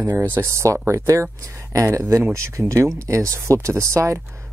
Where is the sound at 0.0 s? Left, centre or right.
Right.